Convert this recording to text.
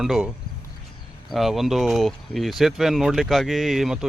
ಒಂದು ಈ ಸೇತುವೆಯನ್ನು ನೋಡಲಿಕ್ಕಾಗಿ ಮತ್ತು.